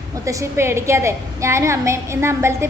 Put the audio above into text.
മുത്തശ്ശി പേടിക്കാതെ, ഞാനും അമ്മയും ഇന്ന് അമ്പലത്തിൽ.